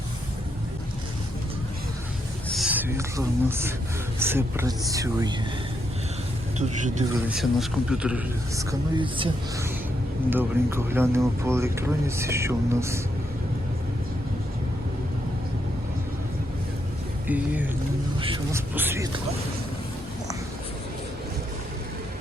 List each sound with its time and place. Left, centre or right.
2.5 s speech: centre
6.6 s speech: right
7.3 s a man's voice: centre
9.0 s speech: centre
17.2 s a man's voice: centre
18.2 s a sound: centre
18.7 s speech: centre